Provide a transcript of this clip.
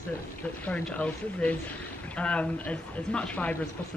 That's prone to ulcers is as much fibre as possible.